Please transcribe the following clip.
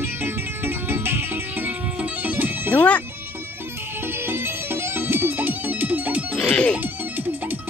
धुआं।